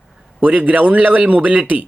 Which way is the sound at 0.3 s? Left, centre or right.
Right.